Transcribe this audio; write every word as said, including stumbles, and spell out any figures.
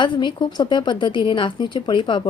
आज मी खूप सोप्या पद्धतीने नाचणीचे पळी पापड.